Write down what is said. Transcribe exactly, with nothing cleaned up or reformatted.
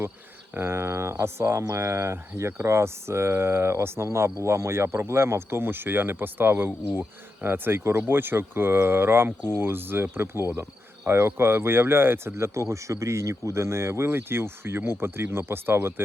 Е, А саме якраз е, основна була моя проблема в тому, що я не поставив у е, цей коробочок е, рамку з приплодом. А ока- виявляється, для того, щоб рій нікуди не вилетів, йому потрібно поставити.